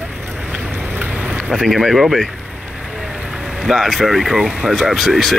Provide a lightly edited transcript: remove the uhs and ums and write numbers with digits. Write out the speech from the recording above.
I think it may well be. That's very cool. That's absolutely sick.